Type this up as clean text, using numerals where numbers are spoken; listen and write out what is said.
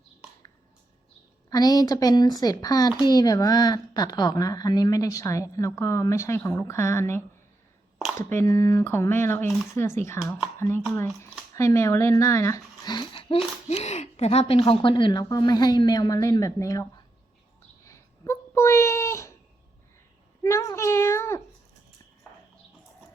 อันนี้จะเป็นเศษผ้าที่แบบว่าตัดออกนะ อันนี้ไม่ได้ใช้ แล้วก็ไม่ใช่ของลูกค้าอันนี้ จะเป็นของแม่เราเองเสื้อสีขาว อันนี้ก็เลยให้แมวเล่นได้นะ แต่ถ้าเป็นของคนอื่นเราก็ไม่ให้แมวมาเล่นแบบนี้หรอก ปุ๊กปุย น้องแอล